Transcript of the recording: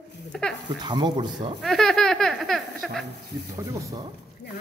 그걸 다 먹어버렸어? 참, 입 터지겠어?